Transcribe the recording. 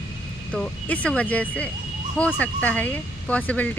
तो इस वजह से हो सकता है ये पॉसिबिलिटी।